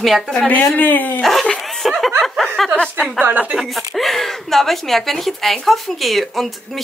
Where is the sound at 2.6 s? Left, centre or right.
Centre.